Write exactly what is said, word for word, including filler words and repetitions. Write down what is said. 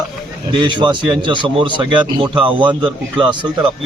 देशवासियांच्या समोर सगळ्यात मोठं आव्हान जर कुठलं असेल तर आपली.